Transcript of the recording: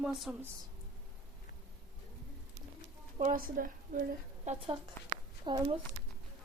Masamız. Burası da böyle yataklarımız.